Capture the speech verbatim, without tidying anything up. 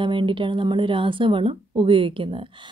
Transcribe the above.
വേണ്ടിയിട്ടാണ് നമ്മൾ രാസവളം ഉപയോഗിക്കുന്നത്.